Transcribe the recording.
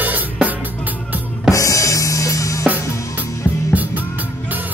(no speech)